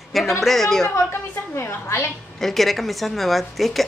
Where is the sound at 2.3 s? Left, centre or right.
Centre.